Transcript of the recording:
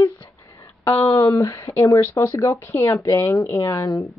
And we were supposed to go camping, and